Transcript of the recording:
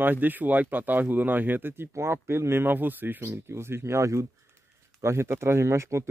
Mas deixa o like pra tá ajudando a gente. É tipo um apelo mesmo a vocês, família, que vocês me ajudem pra gente tá trazendo mais conteúdo.